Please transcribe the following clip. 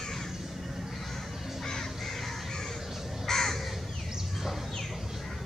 (no speech)